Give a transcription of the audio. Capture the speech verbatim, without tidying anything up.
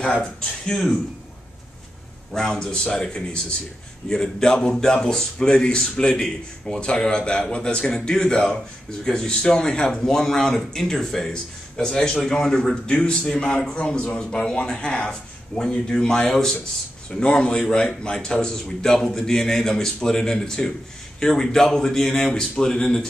Have two rounds of cytokinesis here. You get a double, double, splitty, splitty. And we'll talk about that. What that's gonna do, though, is because you still only have one round of interphase, that's actually going to reduce the amount of chromosomes by one half when you do meiosis. So normally, right, mitosis, we double the D N A, then we split it into two. Here we double the D N A, we split it into